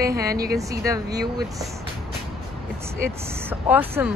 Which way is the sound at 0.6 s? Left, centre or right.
Centre.